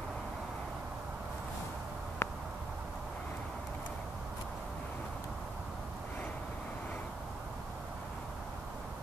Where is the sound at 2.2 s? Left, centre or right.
Left.